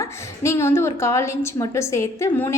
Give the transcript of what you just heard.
நீங்கள் வந்து ஒரு 1/4 இன்ச் மட்டும் சேர்த்து 3.